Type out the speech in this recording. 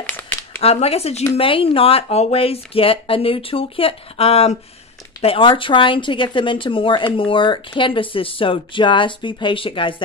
Like I said, you may not always get a new toolkit. They are trying to get them into more and more canvases, so just be patient, guys.